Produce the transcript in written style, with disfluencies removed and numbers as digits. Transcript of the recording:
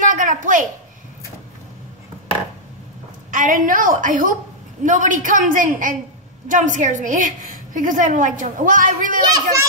Not gonna play. I don't know. I hope nobody comes in and jump scares me because I don't like jump. Well, I really like jump.